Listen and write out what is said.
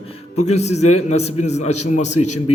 Bugün size nasibinizin açılması için bir